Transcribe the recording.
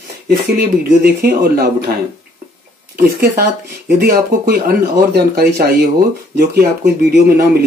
इसके लिए वीडियो देखें और लाभ उठाएं। इसके साथ यदि आपको कोई अन्य और जानकारी चाहिए हो जो कि आपको इस वीडियो में ना मिली।